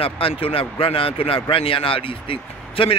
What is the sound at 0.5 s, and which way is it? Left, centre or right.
Speech, left.